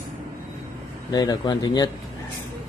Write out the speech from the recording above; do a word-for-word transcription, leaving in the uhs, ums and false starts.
Đây là con thứ nhất.